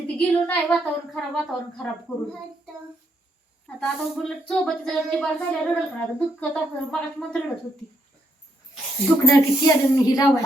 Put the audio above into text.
तिथे गेलो नाही, वातावरण खराब, वातावरण खराब करून. आता आता बोललं सोबत जर निबार झाल्या रडल का? आता दुःख असं मगाशी मग रडत होती. दुखणार की तेल ही लावायचं.